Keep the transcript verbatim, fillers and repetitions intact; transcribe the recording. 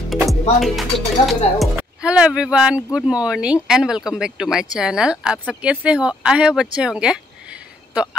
Hello everyone, good morning and welcome back to my channel. आप सब कैसे हो? I hope अच्छे होंगे। तो।